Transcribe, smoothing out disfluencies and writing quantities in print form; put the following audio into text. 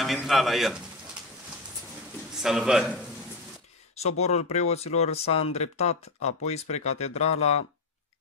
Am intrat la el. Să-l văd. Soborul preoților s-a îndreptat apoi spre catedrala.